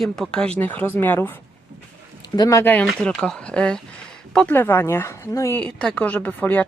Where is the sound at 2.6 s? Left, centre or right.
Centre.